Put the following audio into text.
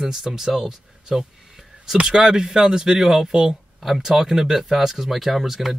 Themselves. So subscribe if you found this video helpful. I'm talking a bit fast because my camera's gonna